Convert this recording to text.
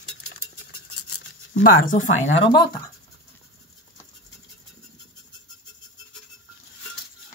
Bardzo fajna robota.